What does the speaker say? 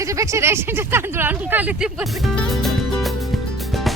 त्याच्यापेक्षा रेशनचे तांदूळ आणून खाली ते बरे.